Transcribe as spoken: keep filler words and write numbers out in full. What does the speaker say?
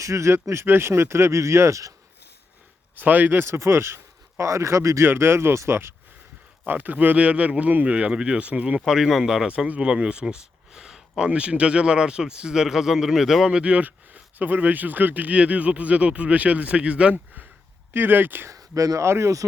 yüz yetmiş beş metre bir yer. Sahile sıfır. Harika bir yer değerli dostlar. Artık böyle yerler bulunmuyor yani, biliyorsunuz. Bunu parayla da arasanız bulamıyorsunuz. Onun için Cacalar Arsa sizleri kazandırmaya devam ediyor. sıfır beş yüz kırk iki yedi yüz otuz yedi otuz beş elli sekizden direkt beni arıyorsunuz.